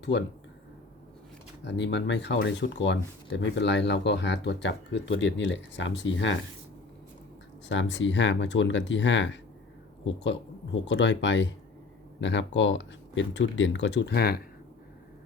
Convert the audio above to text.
ถ้วน อันนี้มันไม่เข้าในชุดก่อน แต่ไม่เป็นไรเราก็หาตัวจับคือตัวเด่นนี่แหละ 3 4 5 3 4 5 มาชนกันที่ 5 6 ก็ 6 ก็ด้อยไปนะครับ ก็เป็นชุดเด่นก็ชุด 5